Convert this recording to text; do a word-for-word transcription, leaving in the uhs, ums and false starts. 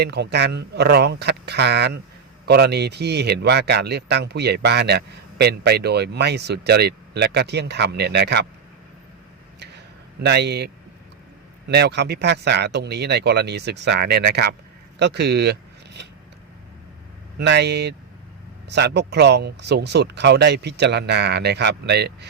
ของการร้องคัดค้าน กรณีที่เห็นว่าการเลือกตั้งผู้ใหญ่บ้านเนี่ยเป็นไปโดยไม่สุจริตและก็เที่ยงธรรมเนี่ยนะครับ ใน แนวคำพิพากษาตรงนี้ในกรณีศึกษาเนี่ยนะครับ ก็คือ ใน ศาลปกครองสูงสุดเขาได้พิจารณานะครับใน